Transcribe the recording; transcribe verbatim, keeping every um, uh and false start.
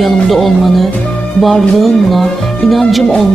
Yanımda olmanı, varlığınla inancım olmanı.